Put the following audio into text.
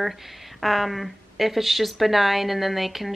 If it's just benign, and then they can